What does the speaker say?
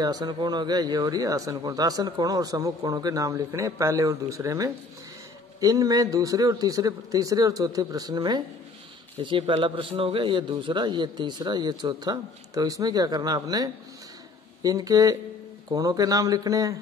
आसन कोण हो गया, ये और ये आसन कोण। तो आसन कोण और सम्मुख कोणों के नाम लिखने हैं पहले और दूसरे में। इनमें दूसरे और तीसरे और चौथे प्रश्न में, जैसे ये पहला प्रश्न हो गया, ये दूसरा, ये तीसरा, ये चौथा। तो इसमें क्या करना आपने, इनके कोणों के नाम लिखने हैं।